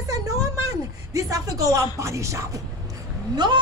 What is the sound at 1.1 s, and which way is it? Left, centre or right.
Speech, right.